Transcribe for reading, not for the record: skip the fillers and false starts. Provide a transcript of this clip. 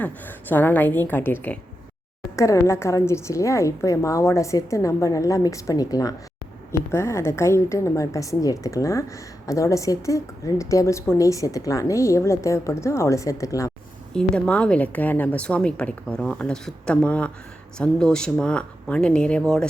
So அதனால் நான் இதையும் காட்டியிருக்கேன். சர்க்கரை நல்லா கரைஞ்சிருச்சு இல்லையா? இப்போ மாவோட சேர்த்து நம்ம நல்லா மிக்ஸ் பண்ணிக்கலாம். இப்போ அதை கைவிட்டு நம்ம பிசைஞ்சு எடுத்துக்கலாம். அதோடு சேர்த்து 2 டேபிள் ஸ்பூன் நெய் சேர்த்துக்கலாம். நெய் எவ்வளோ தேவைப்படுதோ அவ்வளோ சேர்த்துக்கலாம். இந்த மாவிளக்கை நம்ம சுவாமிக்கு படைக்க போகிறோம். நல்லா சுத்தமாக, சந்தோஷமாக, மன நிறைவோடு.